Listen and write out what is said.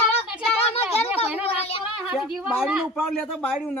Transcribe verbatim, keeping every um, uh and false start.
તારામાં ઘેર બે ભાઈનો રાખતો રહે, હારું જીવન બાયડીનું ઉપાડ લેતો બાયડીનું.